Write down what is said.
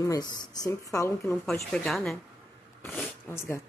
Mas sempre falam que não pode pegar, né? As gatas.